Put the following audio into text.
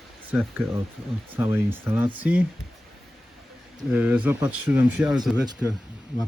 Cewkę od całej instalacji. Zapatrzyłem się, ale ceweczkę.